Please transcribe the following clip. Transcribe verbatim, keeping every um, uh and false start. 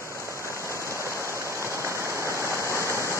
(no speech)